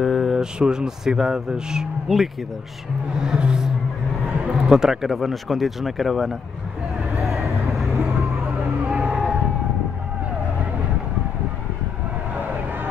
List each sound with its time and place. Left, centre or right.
0.0 s a sound: centre
0.4 s speech: centre
3.2 s music: centre
4.5 s speech: centre
7.2 s vehicle: centre
7.9 s vehicle: right
8.8 s vehicle: centre